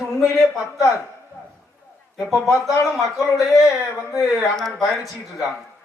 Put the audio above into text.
உண்மையிலே பத்தாது. எப்ப பார்த்தாலும் மக்களுடைய வந்து அண்ணன் பயணிச்சுக்கிட்டு இருக்காங்க.